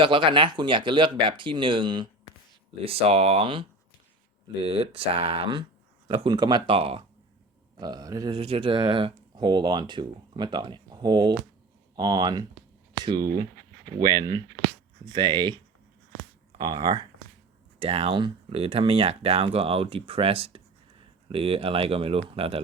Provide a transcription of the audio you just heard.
อกแล้วกันนะ คุณอยากจะเลือกแบบที่หนึ่งหรือสองหรือสามแล้วคุณก็มาต่อhold on to มาต่อเนี่ย hold on to when they are down หรือถ้าไม่อยาก down ก็เอา depressed หรืออะไรก็ไม่รู้ แล้วแต่